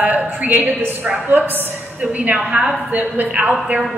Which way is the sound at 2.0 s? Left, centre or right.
Right.